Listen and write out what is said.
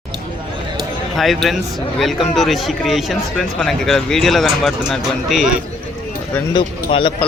Hi friends, welcome to Rishi Creations. Friends, మనకి ఇక్కడ వీడియోలో కనబడుతున్నటువంటి రెండు పాల.